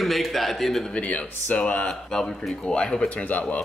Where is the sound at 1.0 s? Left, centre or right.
Left.